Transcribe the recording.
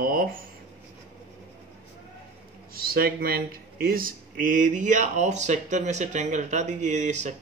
Of segment is area of sector में से triangle हटा दीजिए, ये।